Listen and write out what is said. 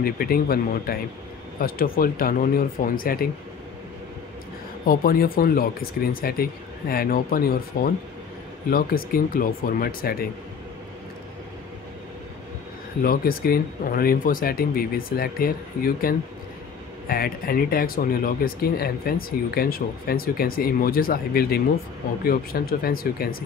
Repeating one more time. First of all, turn on your phone setting, open your phone lock screen setting and open your phone lock screen clock format setting. Lock screen owner info setting we will select here. You can add any text on your lock screen and friends you can show. Friends, you can see emojis I will remove. OK option. So friends, you can see.